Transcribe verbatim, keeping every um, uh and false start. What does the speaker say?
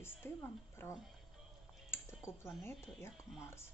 Розповісти вам про таку планету, як Марс.